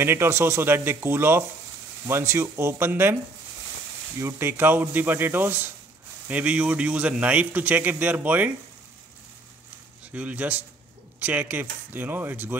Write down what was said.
Minute or so, so that they cool off. Once you open them, you take out the potatoes. Maybe you would use a knife to check if they are boiled. So you'll just check if it's going.